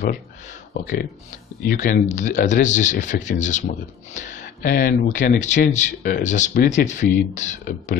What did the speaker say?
Okay, you can address this effect in this model, and we can exchange the splitted feed.